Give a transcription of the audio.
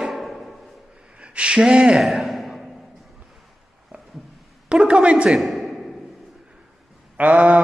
Share. Put a comment in.